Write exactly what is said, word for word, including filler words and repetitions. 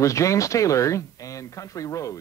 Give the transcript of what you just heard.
Was James Taylor and Country Roads.